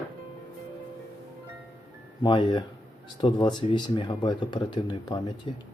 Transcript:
Має 128 МБ оперативної пам'яті.